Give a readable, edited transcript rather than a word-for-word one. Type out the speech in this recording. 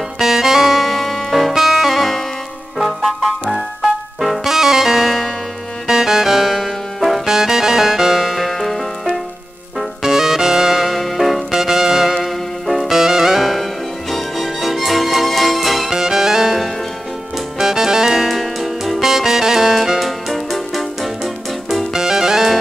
(no speech)